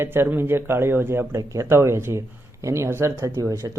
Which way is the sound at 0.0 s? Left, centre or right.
Right.